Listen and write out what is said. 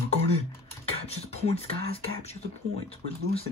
Going in. Capture the points, guys. Capture the points. We're losing.